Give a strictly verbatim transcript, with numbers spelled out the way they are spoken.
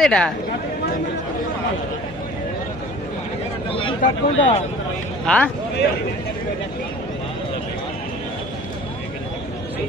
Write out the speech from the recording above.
ఆ?